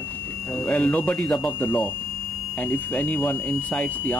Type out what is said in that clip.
Well, nobody is above the law, and if anyone incites the